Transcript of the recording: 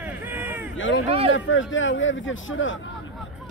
Yo, don't give him that first down. We haven't give shit up.